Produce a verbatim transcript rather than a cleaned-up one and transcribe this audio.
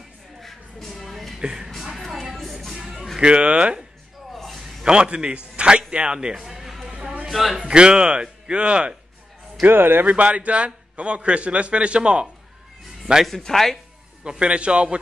Good. Come on, Denise. Tight down there. Done. Good, good, good. Everybody done? Come on, Christian. Let's finish them off. Nice and tight. We're gonna finish off with